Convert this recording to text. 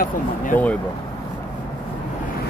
Don't worry, bro.